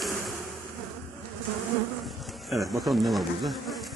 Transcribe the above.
Evet, bakalım ne var burada.